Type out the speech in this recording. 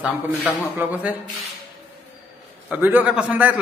शाम को मिलता हूँ आप लोगों से। और वीडियो अगर पसंद आए तो।